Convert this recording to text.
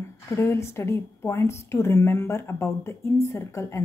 Today we will study points to remember about the incircle.